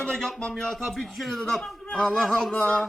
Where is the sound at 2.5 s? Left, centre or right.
Left.